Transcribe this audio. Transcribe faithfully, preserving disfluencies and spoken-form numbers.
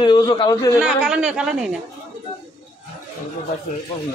না, কালো নেই, কালো নেই না।